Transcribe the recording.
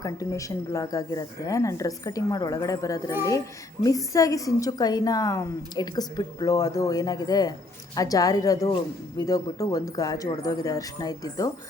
Continuation blog ಆಗಿರುತ್ತೆ. ನಾನು dress cutting ಮಾಡಿ ಒಳಗಡೆ ಬರೋದ್ರಲ್ಲಿ ಮಿಸ್ಸಾಗಿ ಸಿಂಚು ಕೈನ ಎಟ್ಕಿಸ್ಬಿಟ್ಲು. ಅದು ಏನಾಗಿದೆ, ಆ ಜಾರಿರೋದು ಬಿದೋಗ್ಬಿಟ್ಟು ಒಂದು ಗಾಜು ಒಡೆದೋಗಿದೆ ಅರಿಶಿನ ಇದ್ದಿದ್ದು.